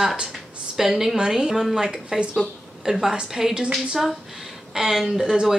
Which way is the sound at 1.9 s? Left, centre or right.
Right.